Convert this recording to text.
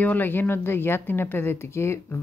Όλα γίνονται για την επενδυτική.